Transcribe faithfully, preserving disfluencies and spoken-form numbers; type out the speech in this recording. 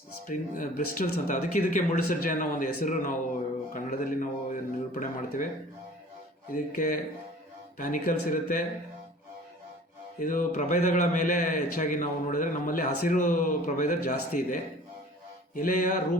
Spring ಬ್ರಿಸ್ಟಲ್ಸ್ ಅಂತ. ಅದಕ್ಕೆ ಇದಕ್ಕೆ ಮುಳ್ಳು ಸಜ್ಜೆ ಅನ್ನೋ ಒಂದು ಹೆಸರು ನಾವು ಕನ್ನಡದಲ್ಲಿ ನಾವು ಇದನ್ನು ನಿರೂಪಣೆ ಮಾಡ್ತೀವಿ. ಇದಕ್ಕೆ ಪ್ಯಾನಿಕಲ್ಸ್ ಇರುತ್ತೆ. ಇದು ಪ್ರಭೇದಗಳ ಮೇಲೆ ಹೆಚ್ಚಾಗಿ ನಾವು ನೋಡಿದರೆ ನಮ್ಮಲ್ಲಿ ಹಸಿರು ಪ್ರಭೇದ ಜಾಸ್ತಿ ಇದೆ. ಎಲೆಯ ರೂಪ.